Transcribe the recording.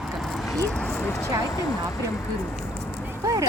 І вивчайте напрямки руху. Вперед.